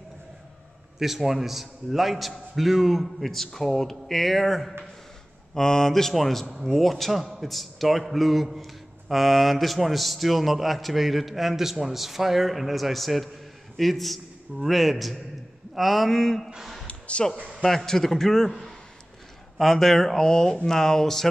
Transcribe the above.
This one is light blue, it's called air. This one is water, it's dark blue. This one is still not activated, and this one is fire, and as I said, it's red. So back to the computer. They're all now set.